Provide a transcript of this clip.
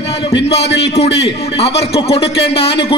പിൻവാതിൽ കൂടി അവർക്ക് കൊടുക്കേണ്ട ആനുകൂല്യം.